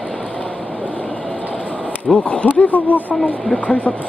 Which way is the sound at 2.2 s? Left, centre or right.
Left.